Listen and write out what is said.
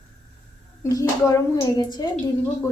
ঘি গরম হয়ে গেছে, দিয়ে দিব।